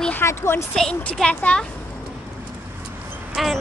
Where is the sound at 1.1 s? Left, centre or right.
Centre.